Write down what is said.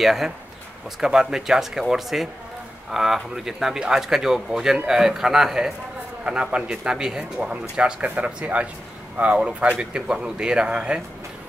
किया है। उसके बाद में चर्च के ओर से हम लोग जितना भी आज का जो भोजन खाना है, खानापन जितना भी है, वो हम लोग चर्च का तरफ से आज वो लोग फायर विक्टिम को हम लोग दे रहा है।